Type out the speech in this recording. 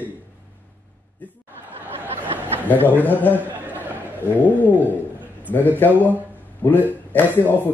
मैं कहा हो जाता है। ओ, मैं कहा क्या हुआ? बोले ऐसे ऑफ।